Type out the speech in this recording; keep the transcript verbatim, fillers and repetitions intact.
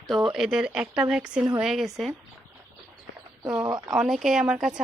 তো এদের একটা ভ্যাকসিন হয়ে গেছে। তো অনেকেই আমার কাছে।